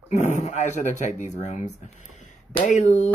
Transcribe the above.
I should have checked these rooms. They